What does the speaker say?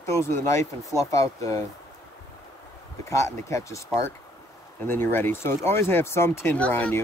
Those with a knife and fluff out the cotton to catch a spark, and then you're ready. So always have some tinder on you.